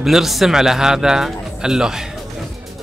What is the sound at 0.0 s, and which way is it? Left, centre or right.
Speech, centre.